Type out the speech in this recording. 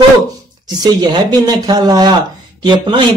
को, जिसे यह भी न ख्याल आया कि अपना ही।